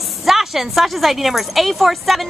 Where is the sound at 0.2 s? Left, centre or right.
Centre.